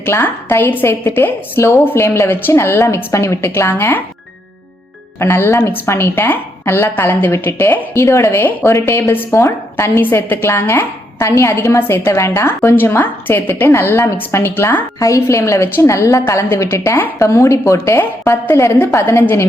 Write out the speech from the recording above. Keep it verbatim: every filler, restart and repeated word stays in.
தயிர் சேர்த்துட்டு ஸ்லோ ஃப்ளேம்ல வச்சு நல்லா மிக்ஸ் பண்ணி விட்டுக்கலாங்க. இப்போ நல்லா மிக்ஸ் பண்ணிட்டேன். நல்லா கலந்து விட்டுட்டு இதோடவே ஒரு டேபிள் ஸ்பூன் தண்ணி சேர்த்துக்கலாங்க. தண்ணி அதிகமாக சேர்த்த வேண்டாம், கொஞ்சமா சேர்த்துட்டு நல்லா மிக்ஸ் பண்ணிக்கலாம். ஹை ஃப்ளேம்ல வச்சு நல்லா கலந்து விட்டுட்டேன். இப்போ மூடி போட்டு பத்துல இருந்து பதினஞ்சு நிமிஷம்.